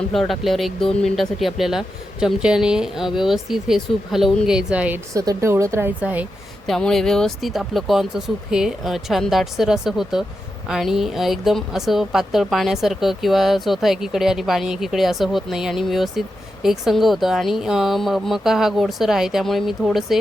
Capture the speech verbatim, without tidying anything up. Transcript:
Cornflower टाकल्यावर एक दोन मिनटासाठी आपल्याला चमच्याने व्यवस्थित हे सूप हलवून घ्यायचं आहे, सतत ढवळत राहायचं आहे. त्यामुळे व्यवस्थित आपलं कॉर्नचं सूप हे छान दाटसर असं होतं आणि एकदम असं पातळ पाण्यासारखं किंवा चोथा एकीकडे आणि पाणी एकीकडे असं होत नाही आणि व्यवस्थित एकसंघ होतं. आणि म मका हा गोडसर आहे, त्यामुळे मी थोडेसे.